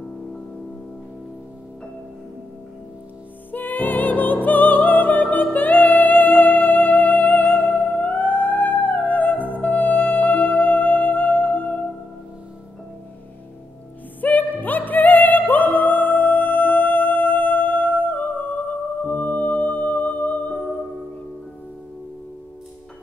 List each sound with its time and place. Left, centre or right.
3.5 s music: left
14.2 s music: left